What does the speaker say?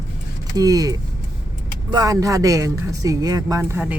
ที่ บ้านท่าแดงค่ะสี่แยกบ้านท่าแดง